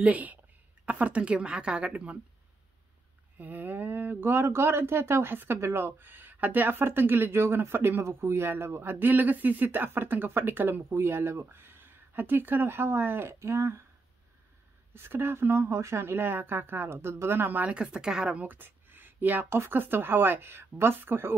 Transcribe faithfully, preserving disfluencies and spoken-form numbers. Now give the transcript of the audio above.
Lix afartankii maxaa kaaga dhiman? Goor goor intee taa wax iska bilow. Haddii afartankii la joogana fadhi maba kuu yaalabo, haddii laga sii sita afartanka fadhi kale ma kuu yaalabo. Haddii kale waxaa waaye yaa iska dhaafno hawshaan, Ilaahay ha kaa kaalo. Dad badanaa maalin kasta ka hara mogti yaa qof kasta waxaa waaye baska wuxuu.